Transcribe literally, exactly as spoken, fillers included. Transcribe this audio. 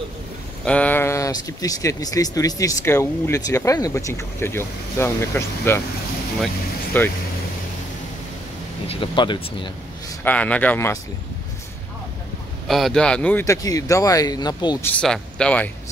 Э, скептически отнеслись. Туристическая улица. Я правильно ботинки хоть одел? Да, мне кажется, да. Мы... Стой. Они что-то падают с меня. А, нога в масле. А, да, ну и такие, давай на полчаса, давай.